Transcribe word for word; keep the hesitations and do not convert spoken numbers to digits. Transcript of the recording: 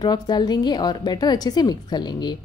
Drops डाल देंगे और बैटर अच्छे से मिक्स कर लेंगे।